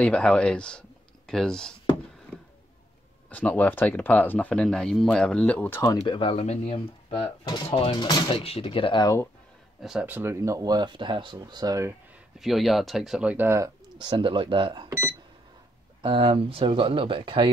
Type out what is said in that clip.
Leave it how it is, because it's not worth taking apart. There's nothing in there. You might have a little tiny bit of aluminium, but for the time it takes you to get it out, it's absolutely not worth the hassle. So if your yard takes it like that, send it like that. So we've got a little bit of cable.